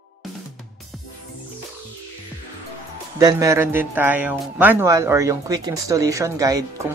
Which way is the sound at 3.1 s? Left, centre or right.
Centre.